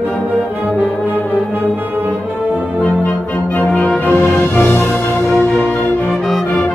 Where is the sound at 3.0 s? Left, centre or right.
Left.